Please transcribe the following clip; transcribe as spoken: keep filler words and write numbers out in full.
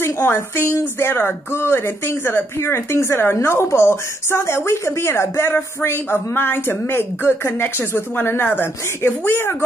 On things that are good and things that are pure and things that are noble, so that we can be in a better frame of mind to make good connections with one another. If we are